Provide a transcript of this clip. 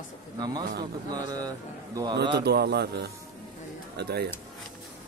Намаз вакытлары, Ну, это дуалар. Дуалар, да. أدعية.